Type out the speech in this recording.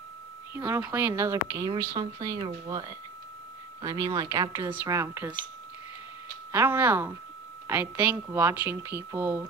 You want to play another game or something, or what? I mean, like, after this round, because I don't know. I think watching people